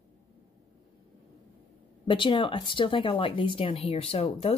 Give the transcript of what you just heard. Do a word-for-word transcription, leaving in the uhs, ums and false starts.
But, you know, I still think I like these down here. So those